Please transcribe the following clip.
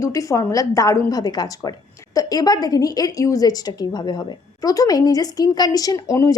দুটি ফর্মুলা দারুণভাবে কাজ করে। তো এবার দেখে নিই এর ইউজেজটা কীভাবে হবে। প্রথমে নিজের স্কিন কন্ডিশন অনুযায়ী।